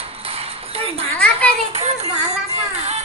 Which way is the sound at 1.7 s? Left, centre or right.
Right.